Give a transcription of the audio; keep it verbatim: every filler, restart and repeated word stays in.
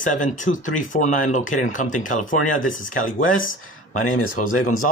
Seven two three four nine, located in Compton, California. This is Cali West. My name is Jose Gonzalez.